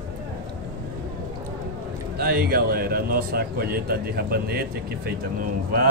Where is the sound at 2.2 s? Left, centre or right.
Right.